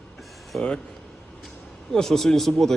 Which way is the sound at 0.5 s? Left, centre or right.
Centre.